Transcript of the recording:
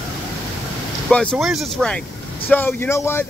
But so where's this rank? So you know what?